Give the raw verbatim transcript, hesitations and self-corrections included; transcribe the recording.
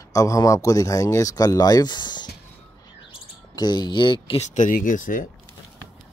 अब हम आपको दिखाएंगे इसका लाइव कि ये किस तरीके से।